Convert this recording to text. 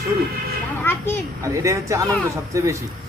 শুরু। আর এটাই হচ্ছে আনন্দ সবচেয়ে বেশি।